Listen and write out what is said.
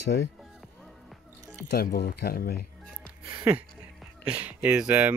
Two. Don't bother counting me. Is